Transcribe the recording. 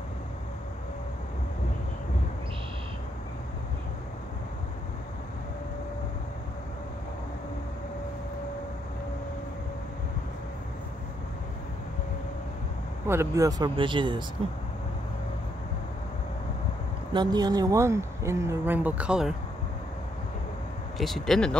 What a beautiful bridge it is. Not the only one in the rainbow color. In case you didn't know.